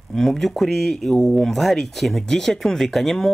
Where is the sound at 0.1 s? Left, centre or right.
Centre.